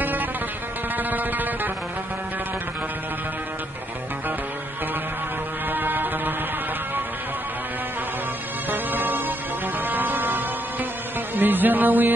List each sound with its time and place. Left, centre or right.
0.0 s music: right
5.7 s music: right
8.6 s music: right